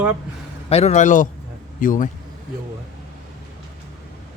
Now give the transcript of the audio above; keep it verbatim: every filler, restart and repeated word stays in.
ครับ ไปรุ่นร้อยโล อยู่ไหม อยู่ครับ